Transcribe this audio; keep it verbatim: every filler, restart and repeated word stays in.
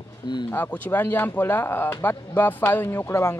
Mm. Ah, ku kibanja mpola, ah, ba- bafaayo nnyo okulaba nga.